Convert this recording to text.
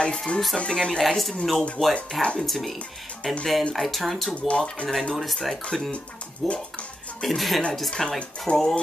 Threw something at me. Like, I just didn't know what happened to me. And then I turned to walk, and then I noticed that I couldn't walk. And then I just kind of like crawled.